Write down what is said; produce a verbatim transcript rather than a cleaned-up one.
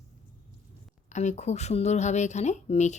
আমি খুব সুন্দরভাবে এখানে মেখে।